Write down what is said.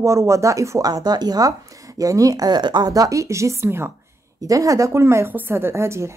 وظائف أعضائها، يعني أعضاء جسمها. إذا هذا كل ما يخص هذه.